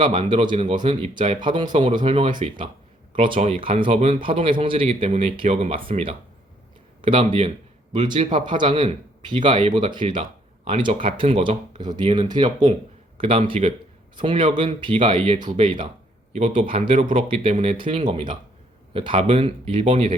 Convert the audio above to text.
만들어지는 것은 입자의 파동성으로 설명할 수 있다. 그렇죠. 이 간섭은 파동의 성질이기 때문에 기역은 맞습니다. 그 다음 니은, 물질파 파장은 B가 A보다 길다. 아니죠. 같은 거죠. 그래서 니은은 틀렸고, 그 다음 디귿, 속력은 B가 A의 2배이다. 이것도 반대로 풀었기 때문에 틀린 겁니다. 답은 1번이.